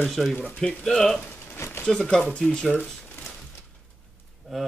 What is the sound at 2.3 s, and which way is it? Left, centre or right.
Speech, centre.